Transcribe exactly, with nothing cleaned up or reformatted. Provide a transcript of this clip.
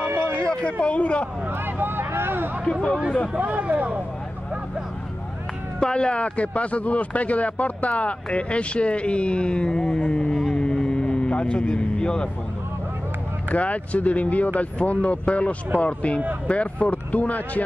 Mamma mia, che paura! Che paura! Palla che passa sullo specchio della porta e esce in calcio di rinvio dal fondo. Calcio di rinvio dal fondo per lo Sporting. Per fortuna ci